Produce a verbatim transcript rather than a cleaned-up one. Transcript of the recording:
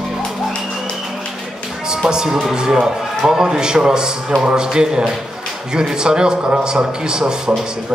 Спасибо, друзья. Володя, еще раз с днем рождения. Юрий Царев, Карен Саркисов, Алексей.